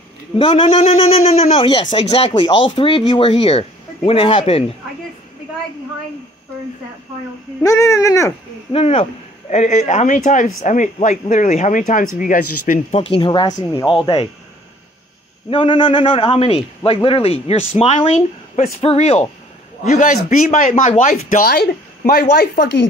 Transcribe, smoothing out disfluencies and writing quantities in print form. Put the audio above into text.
No. Yes, exactly. All three of you were here when it happened. I guess the guy behind burns that pile too. No. How many times, I mean, like, literally, how many times have you guys just been fucking harassing me all day? No. How many? Like, literally, you're smiling, but it's for real. You guys beat my wife died? My wife fucking